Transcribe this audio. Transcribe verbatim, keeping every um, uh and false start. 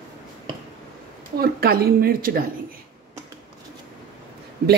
और काली मिर्च डालेंगे। ब्लैक।